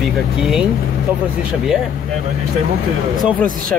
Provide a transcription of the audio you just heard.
Fica aqui em São Francisco Xavier? É, mas a gente tá em Monteiro. São Francisco.